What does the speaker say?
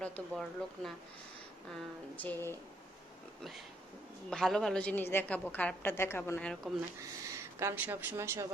তো বড় লোক না যে ভালো ভালো জিনিস দেখাবো, খারাপটা দেখাবো না, এরকম না। কারণ সবসময় সবার।